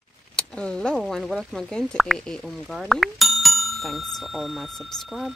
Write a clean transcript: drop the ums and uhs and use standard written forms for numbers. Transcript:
Hello and welcome again to AA Home Gardening. Thanks for all my subscribers.